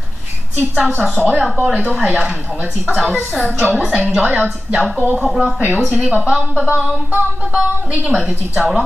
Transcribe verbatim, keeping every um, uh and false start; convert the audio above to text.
節奏就所有歌你都係有唔同嘅節奏組成咗有有歌曲咯。譬如好似呢個梆梆梆梆梆梆，呢啲咪叫節奏咯。